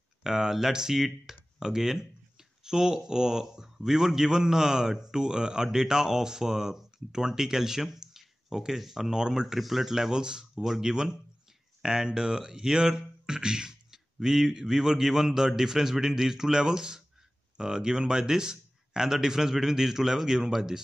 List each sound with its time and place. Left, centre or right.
0.2 s speech: centre
9.1 s speech: centre
9.6 s speech: centre